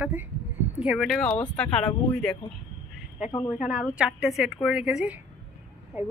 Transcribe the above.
ঘেমে টেমে অবস্থা খারাপ। ওই দেখো এখন ওইখানে আরও 4টে সেট করে রেখেছি।